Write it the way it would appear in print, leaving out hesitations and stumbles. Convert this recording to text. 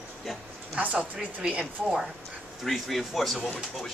Yeah. I saw 3, 3, and 4. 3, 3, and 4. So what was